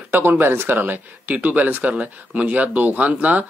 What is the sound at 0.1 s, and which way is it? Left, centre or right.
Speech, right.